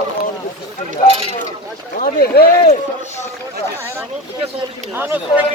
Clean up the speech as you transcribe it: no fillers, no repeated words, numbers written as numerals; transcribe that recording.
Abi hey!